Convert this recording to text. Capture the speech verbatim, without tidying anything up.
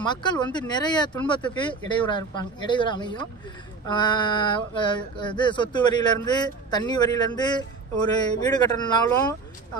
மக்கள் வந்து நிறைய துன்பத்துக்கு இடையூறாக இருப்பாங்க, இடையூறாக அமையும். இது சொத்து வரியிலேருந்து தண்ணி வரியிலேருந்து ஒரு வீடு கட்டணும்னாலும்.